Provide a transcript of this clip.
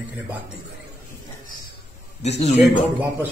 के लिए बात नहीं करेगा। This is we want. वापस।